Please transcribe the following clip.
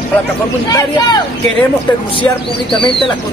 Plataforma Unitaria, queremos denunciar públicamente las